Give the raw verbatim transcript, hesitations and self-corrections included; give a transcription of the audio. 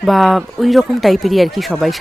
বা ওই রকম টাইপেরই আর কি সবাই।